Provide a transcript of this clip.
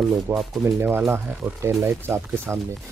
लोगो आपको मिलने वाला है और टेल लाइट्स आपके सामने।